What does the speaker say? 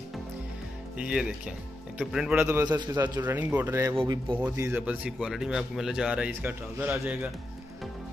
ये देखें, एक तो प्रिंट बड़ा ज़बरदस्त है, इसके साथ जो रनिंग बॉर्डर है वो भी बहुत ही ज़बरदस्ती क्वालिटी में आपको मिलने जा रहा है। इसका ट्राउज़र आ जाएगा।